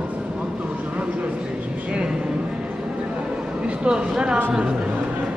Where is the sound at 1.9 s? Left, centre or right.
Right.